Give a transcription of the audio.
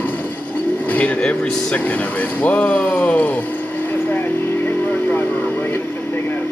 I hated every second of it. Whoa!